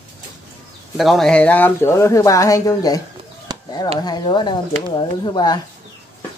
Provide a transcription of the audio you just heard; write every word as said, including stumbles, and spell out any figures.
Con này thì đang ôm chữa lứa thứ ba ha chú anh chị. Đẻ rồi hai lứa, đang ôm chữa rồi lứa thứ ba.